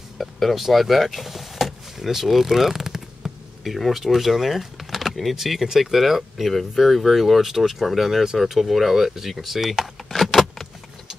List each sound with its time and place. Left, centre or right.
0.2 s speech: centre
3.2 s insect: centre
3.6 s speech: centre
10.2 s vehicle: centre